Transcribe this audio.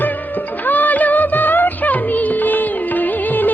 ভালোবাসা নিয়ে।